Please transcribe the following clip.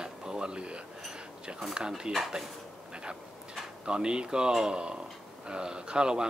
เพราะว่าเรือ จะค่อนข้างที่จะเต็มนะครับ ตอนนี้ก็ ค่าระวาง